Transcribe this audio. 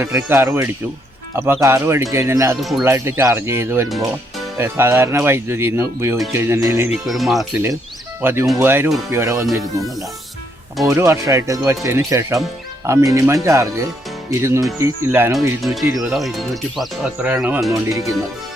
Electric car മേടിച്ചു. അപ്പോൾ ആ കാറ് മേടിച്ച് കഴിഞ്ഞാൽ അത് ഫുള്ളായിട്ട് ചാർജ് ചെയ്ത് വരുമ്പോൾ സാധാരണ വൈദ്യുതിയിൽ നിന്ന് ഉപയോഗിച്ച് കഴിഞ്ഞാൽ എനിക്കൊരു മാസത്തിൽ 13,000 ഉറുപ്പ്യ വരെ വന്നിരുന്നു എന്നുള്ളതാണ്. അപ്പോൾ ഒരു വർഷമായിട്ട് ഇത് വച്ചതിന് ശേഷം ആ മിനിമം ചാർജ് 200 ചില്ലാനോ 220-ഓ 210-ഓ അത്രയാണ് വന്നുകൊണ്ടിരിക്കുന്നത്.